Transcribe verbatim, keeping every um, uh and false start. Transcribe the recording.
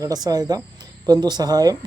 അപകടസാധ്യത, ബന്ധുസഹായം.